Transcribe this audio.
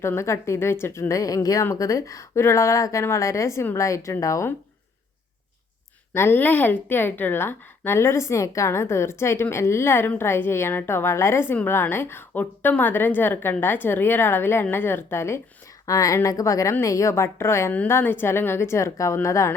ഒന്ന് കട്ട് ചെയ്ത് വെച്ചിട്ടുണ്ട്. എങ്കിൽ നമുക്കത് ഉരുളകളാക്കാൻ വളരെ സിമ്പിളായിട്ടുണ്ടാവും. നല്ല ഹെൽത്തി ആയിട്ടുള്ള നല്ലൊരു സ്നാക്കാണ്. തീർച്ചയായിട്ടും എല്ലാവരും ട്രൈ ചെയ്യണം കേട്ടോ. വളരെ സിമ്പിളാണ്. ഒട്ടും മധുരം ചേർക്കണ്ട. ചെറിയൊരളവിൽ എണ്ണ ചേർത്താൽ, എണ്ണയ്ക്ക് പകരം നെയ്യോ ബട്ടറോ എന്താണെന്ന് വെച്ചാലും നിങ്ങൾക്ക് ചേർക്കാവുന്നതാണ്.